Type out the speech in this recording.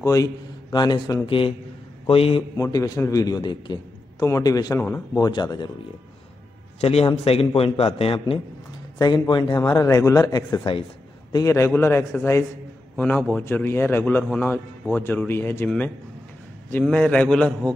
कोई गाने सुन के, कोई मोटिवेशनल वीडियो देख के। तो मोटिवेशन होना बहुत ज़्यादा ज़रूरी है। चलिए हम सेकंड पॉइंट पे आते हैं अपने। सेकंड पॉइंट है हमारा रेगुलर एक्सरसाइज। देखिए, रेगुलर एक्सरसाइज होना बहुत ज़रूरी है, रेगुलर होना बहुत ज़रूरी है जिम में। जिम में रेगुलर हो।